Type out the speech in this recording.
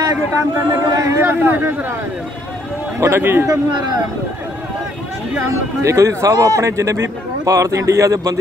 काम करने के लिए इंडिया भी नहीं भेज रहा है। ਤੁਹਾਡਾ ਕੀ? देखो जी, सब अपने जिन्ने भी भारत इंडिया के बंदे।